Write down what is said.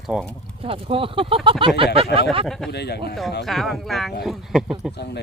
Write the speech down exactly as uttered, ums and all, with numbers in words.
ทองบ่ ขอโทษ ผู้ใดอยากขาวผู้ใดอยากหน้าขาว ขาวอ่างลางอยู่ สั่งได้